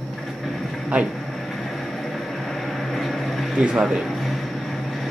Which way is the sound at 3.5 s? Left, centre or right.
Centre.